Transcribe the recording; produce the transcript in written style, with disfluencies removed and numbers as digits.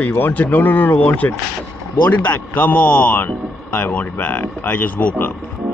He wants it. No, no, no, no, wants it. Want it back. Come on. I want it back. I just woke up.